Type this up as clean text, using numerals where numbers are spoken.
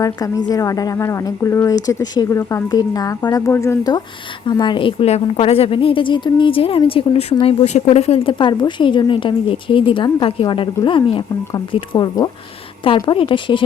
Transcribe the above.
কামিজের অর্ডার আমার অনেকগুলো রয়েছে, তো সেগুলো কমপ্লিট না করা পর্যন্ত আমার এগুলো এখন করা যাবে না। এটা যেহেতু নিজের, আমি যে কোনো সময় বসে করে ফেলতে পারবো, সেই জন্য এটা আমি রেখেই দিলাম। বাকি অর্ডারগুলো আমি এখন কমপ্লিট করব, তারপর এটা শেষ।